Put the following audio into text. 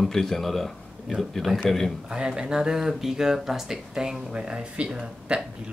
Place to another. You don't carry him. I have another bigger plastic tank where I fit a tap below.